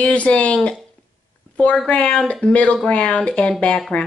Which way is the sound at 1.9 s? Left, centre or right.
Left.